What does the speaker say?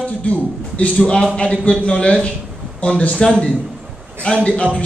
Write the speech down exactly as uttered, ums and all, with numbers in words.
To do is to have adequate knowledge, understanding, and the appreciation.